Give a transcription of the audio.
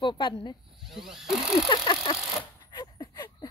Pô păn anai.